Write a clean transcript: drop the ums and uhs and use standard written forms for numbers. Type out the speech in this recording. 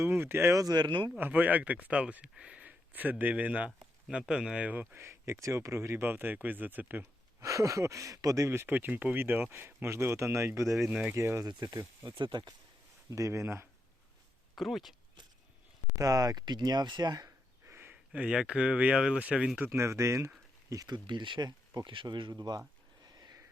Я його звернув, або як так сталося? Це дивина. Напевно, я його як цього прогрібав та якось зацепив. Подивлюсь потім по відео, можливо, там навіть буде видно, як я його зацепив. Оце так дивина. Круть. Так, піднявся. Як виявилося, він тут не один. Їх тут більше, поки що вижу два.